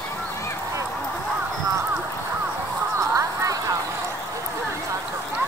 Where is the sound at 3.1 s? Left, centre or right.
Right.